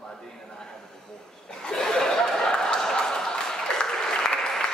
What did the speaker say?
My dean and I have a divorce.